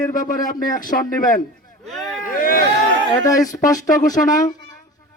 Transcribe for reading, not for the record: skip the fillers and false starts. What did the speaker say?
ব্যাপারে আপনি অ্যাকশন নেবেন, এটা স্পষ্ট ঘোষণা।